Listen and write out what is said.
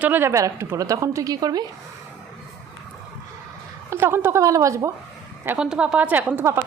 চলে যাবে আর একটু পরে, তখন তুই কী করবি? তখন তোকে ভালোবাসবো। এখন তো পাপা আছে, এখন তো পাপা।